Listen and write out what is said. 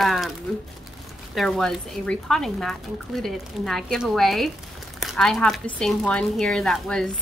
There was a repotting mat included in that giveaway. I have the same one here that was